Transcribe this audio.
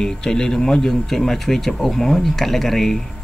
ចុចលើនឹងមកយើងចុចមកឆ្វេងចាប់អូសមកយើងកាត់លេខការ៉េ។